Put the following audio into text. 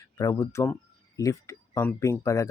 ప్రభుత్వం lift pumping పథకం.